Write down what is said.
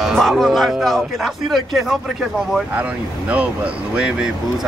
Mamba lifestyle. Okay, I see the kiss. I'm for the kiss, my boy. I don't even know, but Loewe boots.